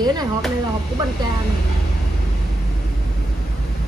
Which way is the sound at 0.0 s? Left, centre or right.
Centre.